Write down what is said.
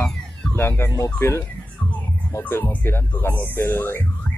Belakang mobil, mobil-mobilan, bukan mobil.